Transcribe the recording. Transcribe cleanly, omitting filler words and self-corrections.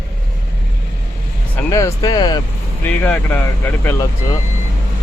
Sunday వస్తే ఫ్రీగా ఇక్కడ గడిపి వెళ్ళొచ్చు.